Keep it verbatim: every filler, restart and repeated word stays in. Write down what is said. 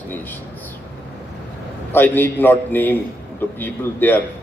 Nations. I need not name the people there.